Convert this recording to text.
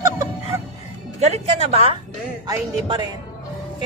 Galit ka na ba? Hindi. Ay, hindi pa rin.